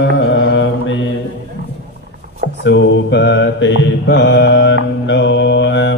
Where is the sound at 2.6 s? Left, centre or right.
Left.